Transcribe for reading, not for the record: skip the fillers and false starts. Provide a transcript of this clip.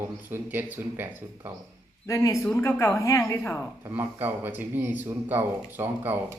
ผม 07 08 09 เดี๋ยวนี้099แห้งเด้เฒ่า ถ้ามักเก้าก็จะมี09 29